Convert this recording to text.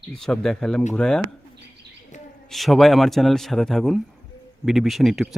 সব দেখালাম ঘুরায়া। সবাই আমার চ্যানেলের সাথে থাকুন, বিডি ভিশন ইউটিউব।